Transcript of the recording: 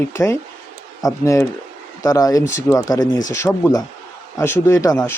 পরীক্ষায় আপনার তারা এমসিকিউ আকারে নিয়েছে সবগুলা। আর শুধু এটা না।